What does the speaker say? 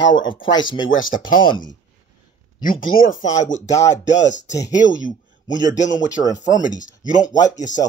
Power of Christ may rest upon me. You glorify what God does to heal you when you're dealing with your infirmities. You don't wipe yourself.